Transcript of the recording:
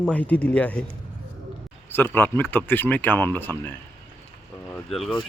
माहिती दिली आहे. सर, प्राथमिक तफ्तीश में क्या मामला सामने आया? जलगांव.